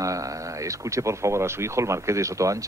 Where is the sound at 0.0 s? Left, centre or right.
Right.